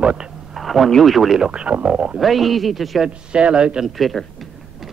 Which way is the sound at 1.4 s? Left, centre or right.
Right.